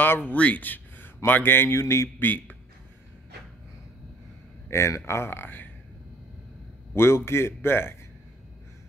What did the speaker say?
Reach my game unique beep. And I will get back.